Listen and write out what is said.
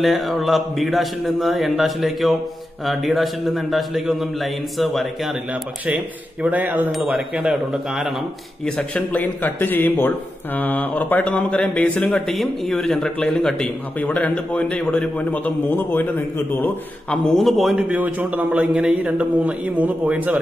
ഉള്ള ബി ഡാഷിൽ നിന്ന് N ഡാഷിലേക്കോ D ഡാഷിൽ നിന്ന് എൻ ഡാഷിലേക്കോ ഒന്നും ലൈൻസ് വരയ്ക്കാറില്ല. പക്ഷേ ഇവിടെ അത് നിങ്ങൾ വരയ്ക്കേണ്ടതായിട്ടുണ്ട്. കാരണം ഈ section plain cut ചെയ്യുമ്പോൾ ഉറപ്പായിട്ടും നമുക്കറിയാം ബേസിലും കട്ട് ചെയ്യും, ഈ ഒരു ജനറേറ്റർ ലൈനിലും കട്ട് ചെയ്യും. അപ്പൊ ഇവിടെ 2 പോയിന്റ്, ഇവിടെ ഒരു പോയിന്റ്, മൊത്തം 3 പോയിന്റ് നിങ്ങൾക്ക് കിട്ടുള്ളൂ. ആ 3 പോയിന്റ് ഉപയോഗിച്ചുകൊണ്ട് നമ്മൾ ഇങ്ങനെ ഈ 2 3 ഈ 3 പോയിന്റ്സ്.